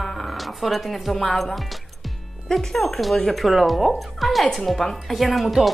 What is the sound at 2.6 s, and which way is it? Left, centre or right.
Speech, centre.